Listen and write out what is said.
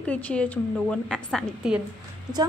គឺជាចំនួនអសនិទាន។ អញ្ចឹង។